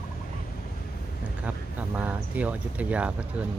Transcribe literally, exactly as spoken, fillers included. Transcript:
นะครับถ้ามาเที่ยวอยุธยาก็เชิญ